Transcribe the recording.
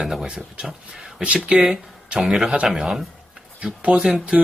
된다고 했어요. 그렇죠? 쉽게 정리를 하자면 6%